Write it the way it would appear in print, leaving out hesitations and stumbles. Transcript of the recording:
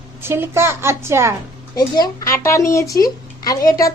ছিলকা আচার। এই যে আটা নিয়েছি, আর এটা।